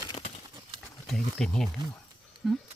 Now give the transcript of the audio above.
หัวใจก็เต้นแห้งทั้งหมด